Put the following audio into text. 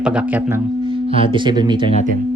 Pag-akyat ng decibel meter natin.